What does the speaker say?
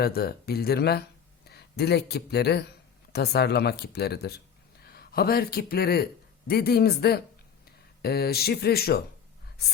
Adı bildirme, dilek kipleri tasarlama kipleridir. Haber kipleri dediğimizde şifre şu.